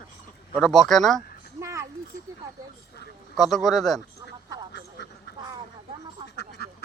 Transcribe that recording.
ওটা বকে না? না, লিখিতে তাতে। কত করে দেন? আমার খারাপ হলো 4000 না 5000।